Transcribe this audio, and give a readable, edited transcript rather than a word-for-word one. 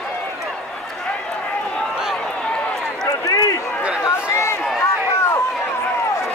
Go D!